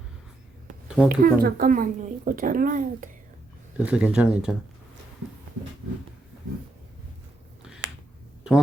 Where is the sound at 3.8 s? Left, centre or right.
Centre.